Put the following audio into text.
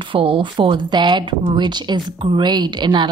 For that which is great in our